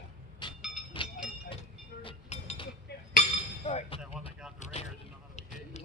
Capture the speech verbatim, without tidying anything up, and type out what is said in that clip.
That one that got the ringer didn't know how to behave.